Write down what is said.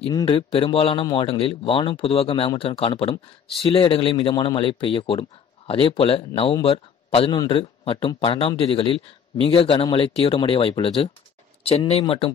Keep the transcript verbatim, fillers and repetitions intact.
இன்று பெரும்பாலான மாவட்டங்களில் வானம் பொதுவாக மேகமூட்டத்துடன் காணப்படும். சில இடங்களில் மிதமான மழை பெய்யக்கூடும். அதேபோல நவம்பர் பதினொன்று மற்றும் பன்னெண்டாம் தேதிகளில் மிக கனமழை தீவிரமடைய வாய்ப்புள்ளது. சென்னை மற்றும்.